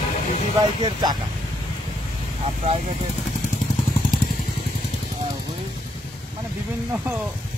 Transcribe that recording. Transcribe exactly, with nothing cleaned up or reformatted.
Easy বাইকের চাকা আর প্রাইভেটের wheel, মানে বিভিন্ন।